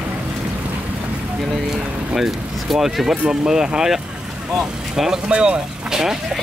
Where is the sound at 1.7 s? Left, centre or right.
Centre.